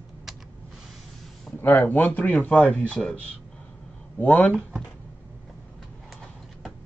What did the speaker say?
All right, 1, 3, and 5, he says. 1,